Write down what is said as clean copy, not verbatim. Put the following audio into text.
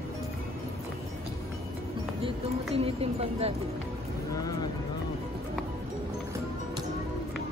Dito mo tinitimbang, Daddy. Ah, no.